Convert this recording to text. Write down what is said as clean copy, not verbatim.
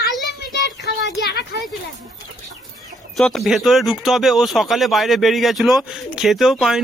Unlimited খাওয়া, যারা খাবে চলে আসবে। তো ভেতরে ঢুকতে হবে। ও সকালে বাইরে বেরিয়ে গেছিলো, খেতেও পায়নি।